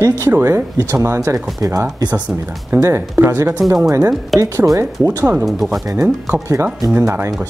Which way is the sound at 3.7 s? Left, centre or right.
Right.